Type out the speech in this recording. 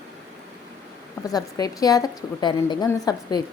അപ്പോൾ സബ്സ്ക്രൈബ് ചെയ്യാത്ത കൂട്ടുകാരുണ്ടെങ്കിൽ ഒന്ന് സബ്സ്ക്രൈബ്.